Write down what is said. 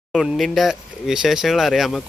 ഉണ്ണിന്റെ വിശേഷങ്ങൾ അറിയാം. നമുക്ക്.